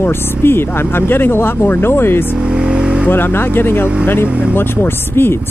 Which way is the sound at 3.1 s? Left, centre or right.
Left.